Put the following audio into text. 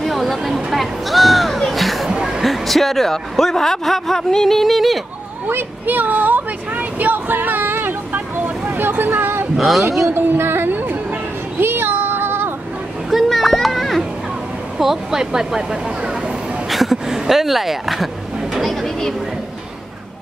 พี่โอเลิกเล่นมุกแปลก เชื่อด้วยเหรอเฮ้ยพับพับพับนี่นี่นี่นี่ อุ้ยพี่โอไปใช่พี่โอขึ้นมา พี่โอขึ้นมาพี่โออย่ายืนตรงนั้น พี่โอ ขึ้นมา โหปล่อยปล่อยปล่อยปล่อย เล่นอะไรอ่ะ เล่นกับพี่ทีม